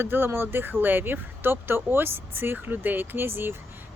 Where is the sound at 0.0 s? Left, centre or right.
Right.